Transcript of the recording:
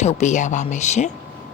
ထုတ်ပေးရပါမယ်ရှင်။